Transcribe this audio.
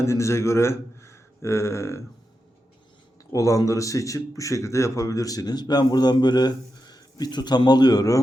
Kendinize göre olanları seçip bu şekilde yapabilirsiniz. Ben buradan böyle bir tutam alıyorum.